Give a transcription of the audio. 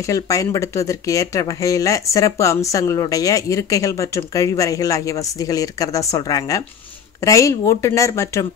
பயன்படுத்துவதற்கு ஏற்ற வகையில் சிறப்பு அம்சங்களுடைய இருக்கைகள் மற்றும் கழிவறைகள் ஆகிய வசதிகள் இருக்கிறதா சொல்கிறாங்க. ரயில் ஓட்டுநர் மற்றும்